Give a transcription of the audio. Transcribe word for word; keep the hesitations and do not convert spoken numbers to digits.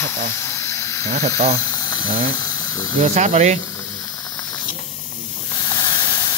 Thật to. Há thật to. Đấy. Đưa sát vào đi.